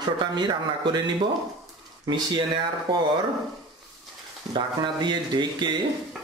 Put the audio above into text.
মাংসটা আমি রান্না করে নিব। মিশিয়ে নেওয়ার পর ঢাকনা দিয়ে ঢেকে।